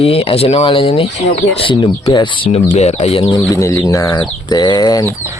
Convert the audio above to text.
Ay, sino ngalan niya ni? Sinuber. Sinuber, Sinuber. Ayan yung binili natin.